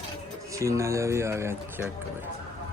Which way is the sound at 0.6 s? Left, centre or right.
Centre.